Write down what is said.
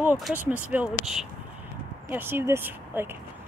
Little Christmas village. Yeah, see this, like,